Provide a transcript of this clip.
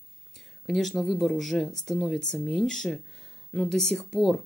Конечно, выбор уже становится меньше, но до сих пор.